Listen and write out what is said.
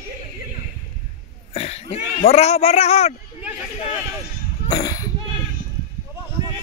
বল রাখো, বল রাখো।